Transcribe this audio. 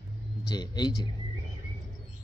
যে এই যে।